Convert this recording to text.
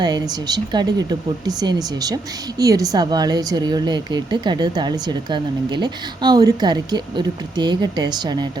അതിന് ശേഷം കടുകിട്ട് പൊട്ടിച്ചതിന് ശേഷം ഈ ഒരു സവാളയോ ചെറിയുള്ളിയൊക്കെ ഇട്ട് കടുക് താളിച്ചെടുക്കുകയെന്നുണ്ടെങ്കിൽ ആ ഒരു കറിക്ക് ഒരു പ്രത്യേക ടേസ്റ്റാണ് കേട്ടോ.